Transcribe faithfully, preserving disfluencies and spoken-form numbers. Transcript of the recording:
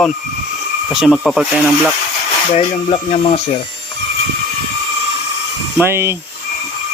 Kasi magpapalit tayo ng block. Dahil yung block niya, mga sir, may.